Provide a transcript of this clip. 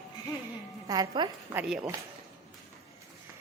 তারপর বাড়ি যাবো।